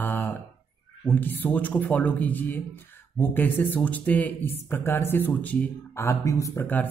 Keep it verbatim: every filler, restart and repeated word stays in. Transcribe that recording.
उनकी सोच को फॉलो कीजिए, वो कैसे सोचते हैं इस प्रकार से सोचिए, आप भी उस प्रकार।